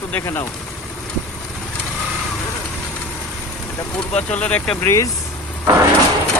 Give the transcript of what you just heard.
দেখে নাও, এটা পূর্বাচলের একটা ব্রিজ।